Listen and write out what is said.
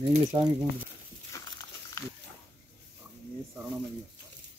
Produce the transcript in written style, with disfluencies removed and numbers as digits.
நீங்களே சாமி கும்பிட்டு. சரணமையப்பா.